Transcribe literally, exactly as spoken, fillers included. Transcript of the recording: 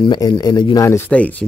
in, in the United States.